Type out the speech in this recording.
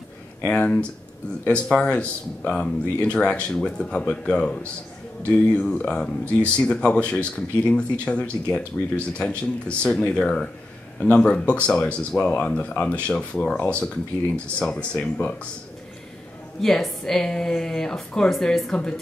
And as far as the interaction with the public goes, do you see the publishers competing with each other to get readers' attention? Because certainly there are a number of booksellers as well on the show floor also competing to sell the same books. Yes, of course there is competition.